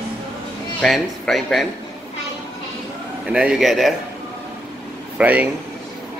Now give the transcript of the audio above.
Pans, frying pan. And then you get the frying.